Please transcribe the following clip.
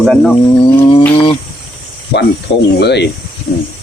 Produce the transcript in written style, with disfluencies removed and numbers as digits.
กันเนาะ ฟันธงเลย